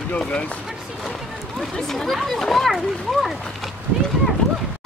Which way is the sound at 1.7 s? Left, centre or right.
Centre.